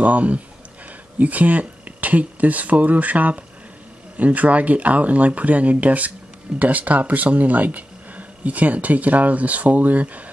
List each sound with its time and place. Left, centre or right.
0.0 s speech: right